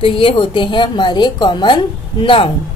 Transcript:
तो ये होते हैं हमारे कॉमन नाउन।